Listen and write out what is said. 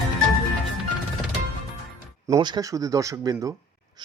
নমস্কার সুধী দর্শকবৃন্দ।